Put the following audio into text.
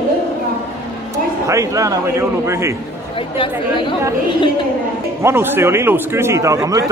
Häid läänevaid jõulupühi! Vanust ei ole ilus küsida, aga ma ütlen.